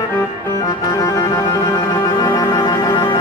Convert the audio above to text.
(no speech)